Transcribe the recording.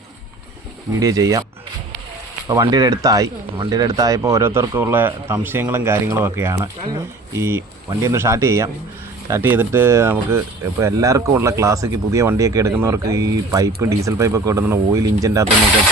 Video ചെയ്യാം. അപ്പോൾ വണ്ടിയുടെ അടുത്തായപ്പോൾ ഓരോരുത്തർക്കുള്ള സംശയങ്ങളും കാര്യങ്ങളുമൊക്കെയാണ്. ഈ വണ്ടി ഒന്ന് സ്റ്റാർട്ട് ചെയ്യാം. സ്റ്റാർട്ട് ചെയ്തിട്ട് നമുക്ക് ഇപ്പോൾ എല്ലാവർക്കും ഉള്ള ക്ലാസ്സിക്ക് പുതിയ വണ്ടിയൊക്കെ എടുക്കുന്നവർക്ക് ഈ പൈപ്പ്, ഡീസൽ പൈപ്പൊക്കെ ഇടുന്ന ഓയിൽ ഇഞ്ചിന്റെ അകത്തുനിന്നൊക്കെ.